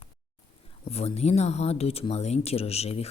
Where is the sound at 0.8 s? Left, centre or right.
Left.